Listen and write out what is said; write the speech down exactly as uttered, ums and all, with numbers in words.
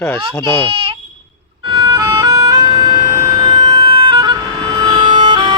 সাদা।